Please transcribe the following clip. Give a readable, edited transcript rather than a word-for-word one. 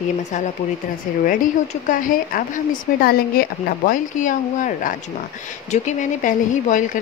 ये मसाला पूरी तरह से रेडी हो चुका है। अब हम इसमें डालेंगे अपना बॉईल किया हुआ राजमा, जो कि मैंने पहले ही बॉईल कर।